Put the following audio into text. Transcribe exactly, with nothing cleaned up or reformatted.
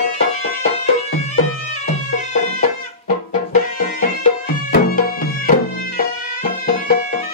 (no speech)